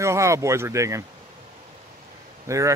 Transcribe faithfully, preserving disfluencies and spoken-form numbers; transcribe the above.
The Ohio boys are digging. They're